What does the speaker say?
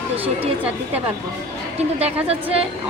সেই টিএসআর দিতে পারবো। কিন্তু দেখা যাচ্ছে।